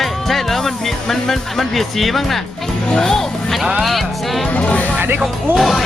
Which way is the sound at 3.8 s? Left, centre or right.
Centre.